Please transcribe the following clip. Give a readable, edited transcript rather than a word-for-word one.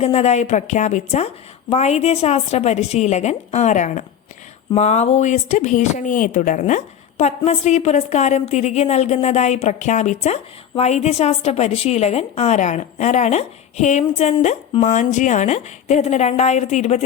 നൽകുന്നതായി പ്രഖ്യാപിച്ച വൈദ്യശാസ്ത്ര പരിശീലകൻ ആരാണ്? മാവോയിസ്റ്റ് ഭീഷണിയെ തുടർന്ന് പത്മശ്രീ പുരസ്കാരം തിരികെ നൽകുന്നതായി പ്രഖ്യാപിച്ച വൈദ്യശാസ്ത്ര പരിശീലകൻ ആരാണ്? ഹേംചന്ദ് മാഞ്ചിയാണ്. ഇദ്ദേഹത്തിന് 2024